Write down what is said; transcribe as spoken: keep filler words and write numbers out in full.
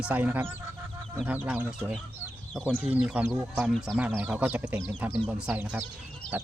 ไซนะครับ นะครับรากมันจะสวย ถ้าคนที่มีความรู้ความสามารถหน่อยเขาก็จะไปแต่งเป็นทำเป็นบอนไซนะครับตัด